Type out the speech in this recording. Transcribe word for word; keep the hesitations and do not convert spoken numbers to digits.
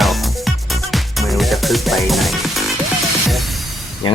ไม่รู้จะคึกไปไหน